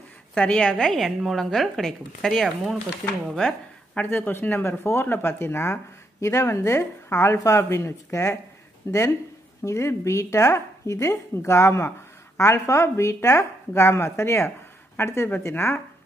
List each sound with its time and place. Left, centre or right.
0.4 s a woman's voice: left
0.9 s a woman's voice: centre
3.9 s speech: left
7.3 s speech: left